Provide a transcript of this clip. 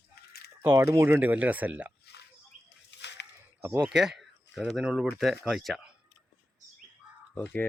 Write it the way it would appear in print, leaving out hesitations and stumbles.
കാട് മൂടിയുണ്ട്, വലിയ രസമല്ല. അപ്പോൾ ഓക്കെ, ഇതൊക്കെ തന്നെയുള്ളൂ ഇവിടുത്തെ കാഴ്ച. ഓക്കെ.